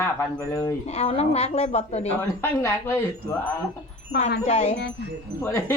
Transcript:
5,000 ไปเลย เอาหนักๆ เลยบ่ตัวนี้ เอาหนักๆ เลยตัว มั่นใจ บ่ได้